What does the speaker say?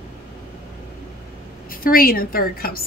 3 1/3 cups.